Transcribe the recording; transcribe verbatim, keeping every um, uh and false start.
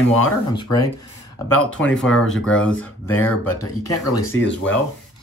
Water, I'm spraying about twenty-four hours of growth there, but you can't really see as well.